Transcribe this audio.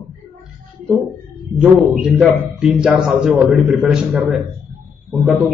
तो जो जिनका 3-4 साल से ऑलरेडी प्रिपरेशन कर रहे हैं उनका तो।